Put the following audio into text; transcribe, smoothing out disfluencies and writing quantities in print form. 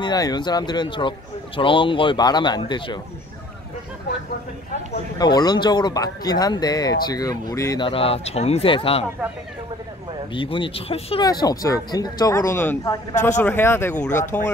이나 이런 사람들은 저런 걸 말하면 안 되죠. 원론적으로 맞긴 한데 지금 우리나라 정세상 미군이 철수를 할 수는 없어요. 궁극적으로는 철수를 해야 되고 우리가 통을.